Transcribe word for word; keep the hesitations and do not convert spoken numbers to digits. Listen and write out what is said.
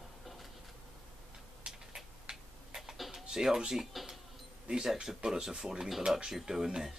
See, obviously, these extra bullets afforded me the luxury of doing this.